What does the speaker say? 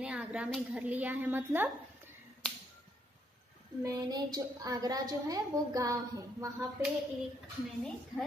आगरा में घर लिया है, मतलब मैंने जो आगरा जो है वो गांव है, वहाँ पे एक मैंने घर।